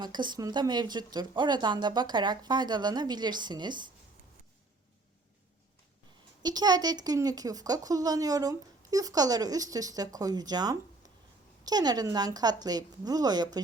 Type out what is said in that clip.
Kısmında mevcuttur. Oradan da bakarak faydalanabilirsiniz. 2 adet günlük yufka kullanıyorum. Yufkaları üst üste koyacağım. Kenarından katlayıp rulo yapacağım.